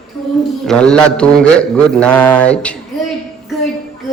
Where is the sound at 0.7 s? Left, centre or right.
Centre.